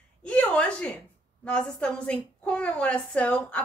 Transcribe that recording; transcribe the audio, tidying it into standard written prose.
E hoje nós estamos em comemoração a